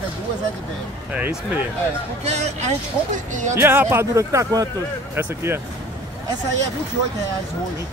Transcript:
Duas é de dentro. É isso mesmo. É, porque a gente compra e a rapadura que tá quanto? Essa aqui é? Essa aí é R$ 28 hoje.